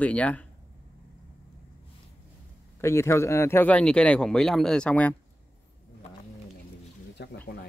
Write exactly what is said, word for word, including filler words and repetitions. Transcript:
Vị nhá. Cây như theo theo doanh thì cây này khoảng mấy năm nữa thì xong em? Chắc là con này.